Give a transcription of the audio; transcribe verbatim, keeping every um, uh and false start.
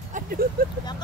Aduh.